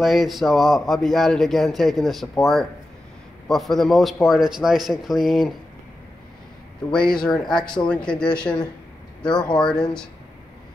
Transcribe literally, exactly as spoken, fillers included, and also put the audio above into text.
Lathe, so I'll, I'll be at it again taking this apart. But for the most part, it's nice and clean. The ways are in excellent condition. They're hardened.